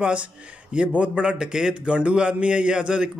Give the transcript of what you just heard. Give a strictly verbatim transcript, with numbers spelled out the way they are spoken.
पास। ये बहुत बड़ा डकैत गांडू आदमी है ये अजहर।